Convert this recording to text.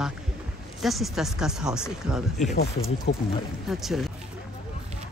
Das ist das Gasthaus, ich glaube. Ich hoffe, wir gucken mal. Natürlich.